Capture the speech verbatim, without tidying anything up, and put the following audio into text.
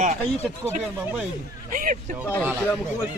قيت تكوفيرما الله يهديك. كلامك هو.